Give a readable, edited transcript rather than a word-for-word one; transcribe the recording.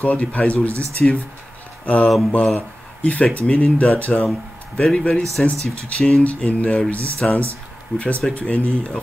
called the piezoresistive effect, meaning that very, very sensitive to change in resistance with respect to any